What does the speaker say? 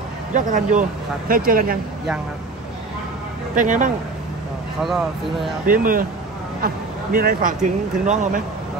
ยอดกตัญญู ครับ เคยเจอกันยัง ยังครับ เป็นไงบ้าง เขาก็ฝีมือครับ ฝีมืออ่ะมีอะไรฝากถึงน้องเราไหม